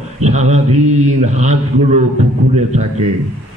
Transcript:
সারাদিন হাঁসগুলো পুকুরে থাকে।